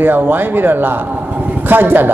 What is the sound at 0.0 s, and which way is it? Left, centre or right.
A man's voice, right.